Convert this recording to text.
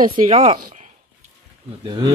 Xì đó.